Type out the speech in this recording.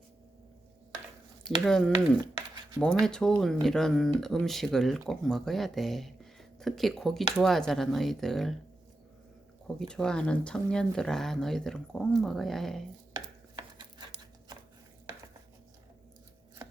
이런 몸에 좋은 이런 음식을 꼭 먹어야 돼. 특히 고기 좋아하잖아, 너희들. 고기 좋아하는 청년들아, 너희들은 꼭 먹어야 해.